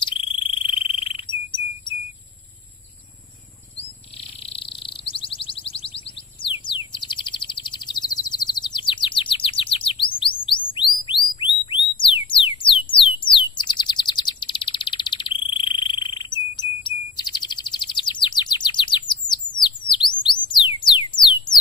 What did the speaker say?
(no speech)